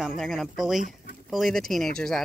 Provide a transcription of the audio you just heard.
They're going to bully the teenagers out.